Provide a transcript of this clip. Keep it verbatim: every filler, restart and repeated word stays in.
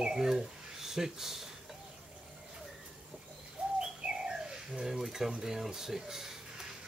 Mil, six, and we come down six.